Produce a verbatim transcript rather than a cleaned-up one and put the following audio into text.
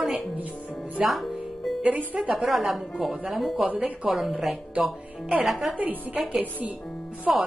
Diffusa, ristretta però alla mucosa, la mucosa del colon retto, e la caratteristica è che si forma